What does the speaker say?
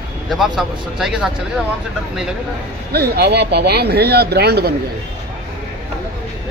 जब आप सच्चाई के साथ चलेंगे तो अवाम से डर नहीं लगेगा। नहीं, अब आप अवाम हैं या ब्रांड बन गए हैं?